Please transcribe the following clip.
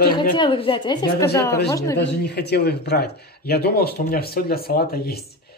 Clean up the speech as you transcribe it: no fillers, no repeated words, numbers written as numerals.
Ты хотел их взять, а я тебе сказала, можно? Я даже не хотел их брать. Я думал, что у меня все для салата есть.